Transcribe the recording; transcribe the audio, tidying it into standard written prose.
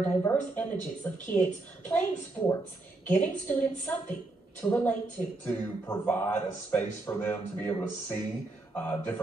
Diverse images of kids playing sports, giving students something to relate to. To provide a space for them to be able to see different.